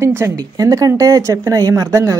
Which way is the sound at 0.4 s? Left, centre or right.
Right.